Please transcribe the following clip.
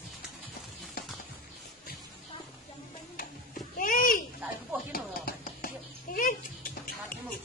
Hei.